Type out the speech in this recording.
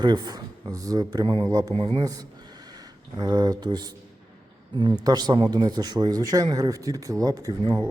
Гриф з прямими лапами вниз. Тобто та ж сама одиниця, що і звичайний гриф, тільки лапки в нього.